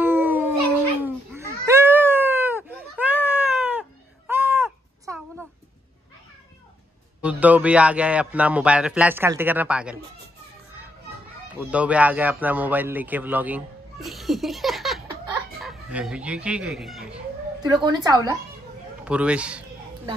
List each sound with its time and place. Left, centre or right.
0.0 s howl: centre
1.0 s a sound: centre
7.2 s a man's voice: centre
11.5 s a man's voice: centre
15.6 s chicken: centre
16.4 s a man's voice: centre
17.6 s a man's voice: centre